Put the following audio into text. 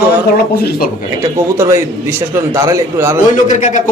চলবো না, 25 চলবো কাকা। একটা কবুতর ভাই বিশ্বাস করেন দাঁড়ালে একটু ওই লোকের কাকা।